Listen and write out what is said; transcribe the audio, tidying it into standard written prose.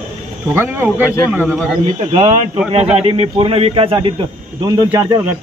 ठोकायला. मी तर गण ठोकण्यासाठी, मी पूर्ण विकायसाठी 2-2, 4-4 हजार.